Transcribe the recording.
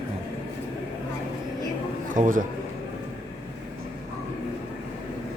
가보자.